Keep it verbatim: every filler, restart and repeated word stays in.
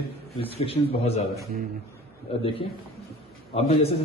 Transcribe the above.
Restriction बहुत ज़्यादा है। देखिए, अब मैं जैसे।